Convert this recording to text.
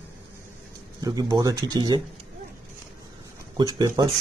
जो कि बहुत अच्छी चीज़ है। कुछ पेपर्स।